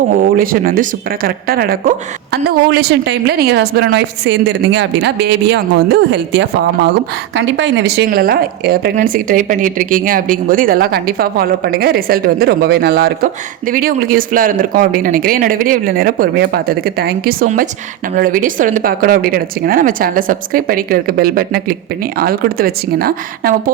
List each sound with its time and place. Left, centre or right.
0.2 s speech: right